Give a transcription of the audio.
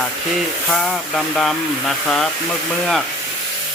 ที่คราบดำๆนะครับ เมือกๆ